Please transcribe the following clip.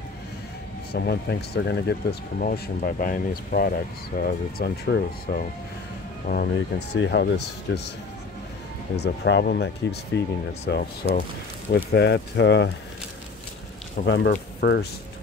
If someone thinks they're going to get this promotion by buying these products, that's untrue. So you can see how this just is a problem that keeps feeding itself. So with that, November 1st,